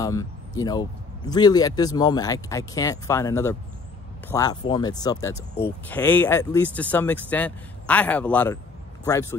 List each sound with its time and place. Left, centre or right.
0.0 s speech: centre